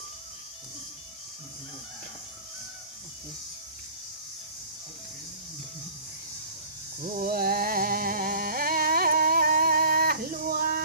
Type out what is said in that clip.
Kuah.